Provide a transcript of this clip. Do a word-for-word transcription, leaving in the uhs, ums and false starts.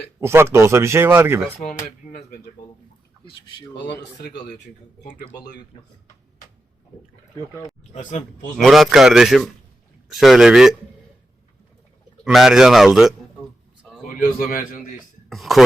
Ufak da olsa bir şey var gibi. Tasmalamayı bilmez bence balon. Hiçbir şey olmuyor. Balon ısırık alıyor çünkü. Komple balığı yutmaz. Yok abi. Aslında poz Murat kardeşim şöyle bir mercan aldı. Kolyozla mercanı değişti.